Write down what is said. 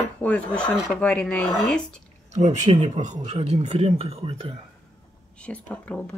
Сухое, сгущенка вареная есть. Вообще не похож. Один крем какой-то. Сейчас попробуем.